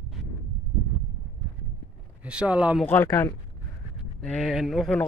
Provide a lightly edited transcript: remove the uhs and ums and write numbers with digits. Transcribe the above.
Insha Allah muuqaalkan wuxuu.